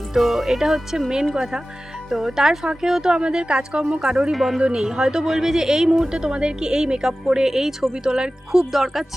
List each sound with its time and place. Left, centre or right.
0.1 s speech: centre; by 4.1 s right
4.1 s speech: centre
8.7 s speech: centre